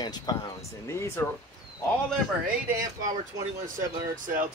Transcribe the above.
Inch pounds. And these are, all of them are 8 amp hour 21700 cell.